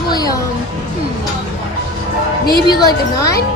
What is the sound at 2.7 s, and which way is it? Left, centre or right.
Speech, centre.